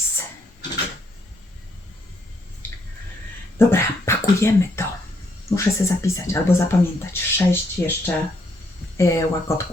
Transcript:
Dobra, pakujemy to. Muszę sobie zapisać albo zapamiętać. 6 jeszcze łakotków.